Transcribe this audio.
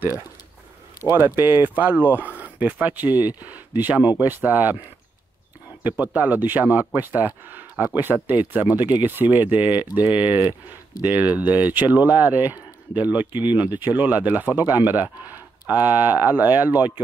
Ora per farlo, per farci, diciamo, questa, per portarlo, diciamo, a questa altezza, in modo che si vede del cellulare, dell'occhiolino del cellulare, della fotocamera, all'occhio.